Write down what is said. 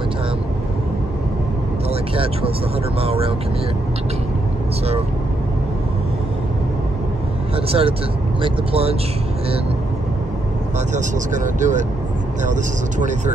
Time, the only catch was the 100-mile round commute. So I decided to make the plunge, and my Tesla's going to do it. Now this is a 2013.